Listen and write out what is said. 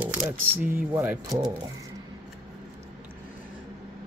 Let's see what I pull.